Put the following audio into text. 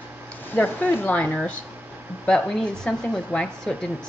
They're food liners, but we needed something with wax so it didn't